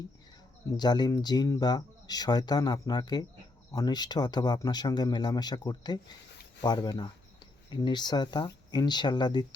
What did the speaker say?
জালিম জিন বা শয়তান আপনাকে অনিষ্ট অথবা আপনার সঙ্গে মেলামেশা করতে পারবে না। এই নিশ্চয়তা ইনশাল্লাহ দিচ্ছি।